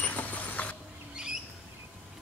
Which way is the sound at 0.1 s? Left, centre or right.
Left.